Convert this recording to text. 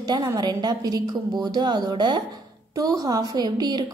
நம்ம ரெண்டாக பிரிக்கும் போது அதோட டூ ஹாஃப் எப்படி இருக்கும்?